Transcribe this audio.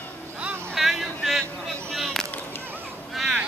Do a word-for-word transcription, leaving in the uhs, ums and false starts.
Yeah, you did. Fuck you. All right.